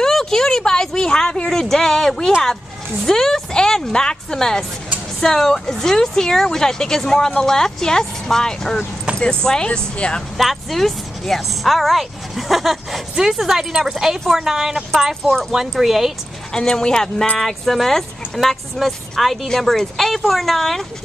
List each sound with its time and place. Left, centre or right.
0.0 s a sound: centre
3.1 s speech: centre
10.3 s speech: centre
16.5 s speech: centre